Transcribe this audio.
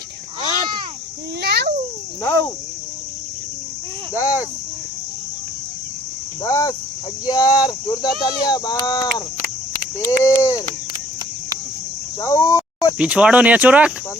8, 9, 9, 10, 10, 11, જોરદાર તાલિયા, 12, 13, 14. પીછવાડો નેચો રાખ.